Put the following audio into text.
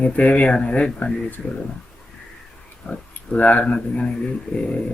நீங்கள் தேவையானதை ஆட் பண்ணி வச்சுக்கொள்ளலாம். உதாரணத்துக்கு எனக்கு